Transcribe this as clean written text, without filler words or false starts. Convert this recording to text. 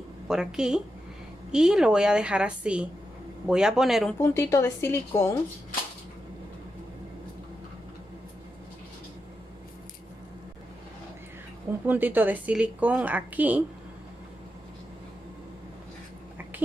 Por aquí. Y lo voy a dejar así. Voy a poner un puntito de silicón. Un puntito de silicón aquí. Aquí.